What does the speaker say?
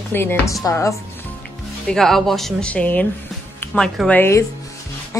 Cleaning stuff. We got our washing machine, microwave.